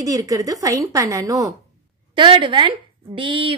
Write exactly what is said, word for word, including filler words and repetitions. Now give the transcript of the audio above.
இருக்கிறது ஃபைண்ட் பண்ணணும். Third one D.